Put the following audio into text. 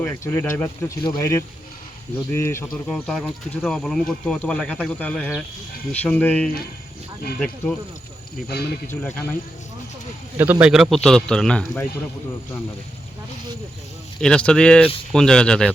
Actually driver তো ছিল বাইরের, যদি সতর্কতা কিছুটা অবলম্বন করতো অথবা লেখা থাকতো তাহলে হ্যাঁ নিঃসন্দেহেই দেখতো। ডিপার্টমেন্টে কিছু লেখা নাই। এটা তো বাইখোড়া পূর্ত দপ্তর না? বাইখোড়া পূর্ত দপ্তর আন্ডারে। এই রাস্তা দিয়ে কোন জায়গায় যাতায়াত?